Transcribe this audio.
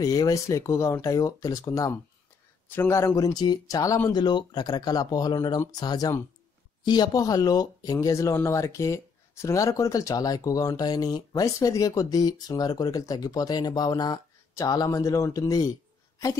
ఏ వయసులో ఎక్కువగా ఉంటాయో తెలుసుకుందాం. శృంగారం గురించి చాలా మందిలో రకరకాల అపోహలు ఉండడం సహజం. ఈ అపోహల్లో యంగేజ్లో ఉన్న వారికి శృంగార కోరికలు చాలా ఎక్కువగా ఉంటాయని, వయసు ఎదిగే కొద్దీ శృంగార కోరికలు తగ్గిపోతాయనే భావన చాలా మందిలో ఉంటుంది. అయితే